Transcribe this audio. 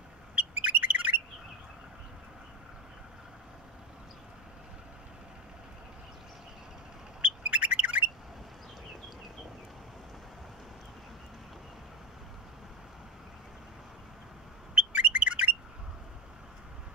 (no speech)